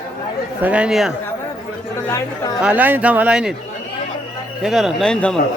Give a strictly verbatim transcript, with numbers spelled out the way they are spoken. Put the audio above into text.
सगळ्यांनी या. हा, लाईन थांबा, लाईनीत हे करा, लाईन थांबा.